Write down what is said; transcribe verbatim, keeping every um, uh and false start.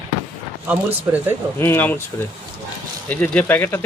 Amul spray, তাই তো? হুম, Amul spray. এই যে যে প্যাকেটটা।